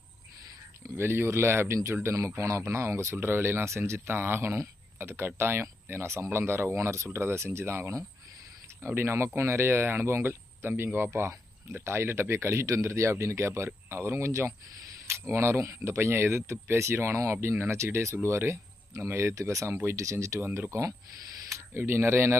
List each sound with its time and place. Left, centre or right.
0.9 s speech: right
19.7 s speech: right
20.0 s speech: right